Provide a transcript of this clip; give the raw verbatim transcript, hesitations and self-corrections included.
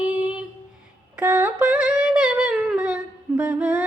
కాపాడవమ్మ. భవా.